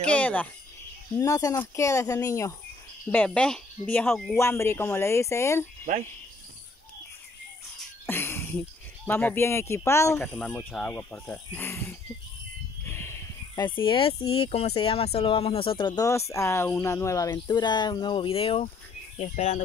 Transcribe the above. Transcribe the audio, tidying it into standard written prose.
Queda. No se nos queda ese niño bebé, viejo guambri, como le dice él. Bye. Vamos bien equipados. Hay que tomar mucha agua porque... Así es, y como se llama, solo vamos nosotros dos a una nueva aventura, un nuevo video, y esperando.